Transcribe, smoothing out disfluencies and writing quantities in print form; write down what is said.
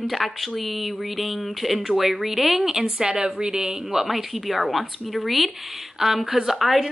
To actually reading to enjoy reading instead of reading what my TBR wants me to read, because I did